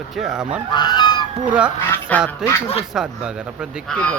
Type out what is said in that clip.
হচ্ছে আমার পুরা ছাদটাই কিন্তু ছাদ বাগান, আপনারা দেখতে পাচ্ছেন।